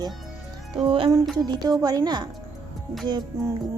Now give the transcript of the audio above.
তো এমন কিছু দিতেও পারি না যে।